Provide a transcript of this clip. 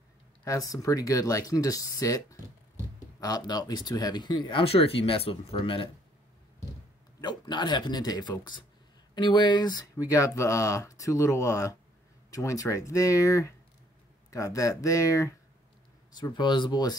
Has some pretty good, like, he can just sit. Oh, no, he's too heavy. I'm sure if you mess with him for a minute. Nope, not happening today, folks. Anyways, we got the two little joints right there. Got that there. Super posable.